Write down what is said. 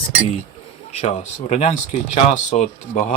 Час. В радянський час от багато.